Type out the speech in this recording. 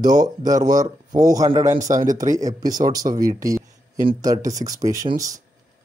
Though there were 473 episodes of VT in 36 patients.